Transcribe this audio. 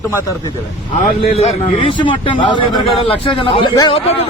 ಮಾತಾಡ್ತಿದ್ದೇವೆ. ಆಗ್ಲೇ ಗಿರೀಶ್ ಮಟ್ಟಣ್ಣವರ ಎದುರುಗಡೆ ಲಕ್ಷ ಜನ. ಒಬ್ಬೊಬ್ಬ.